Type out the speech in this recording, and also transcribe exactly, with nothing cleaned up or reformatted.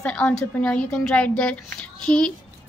An entrepreneur. You can write there he.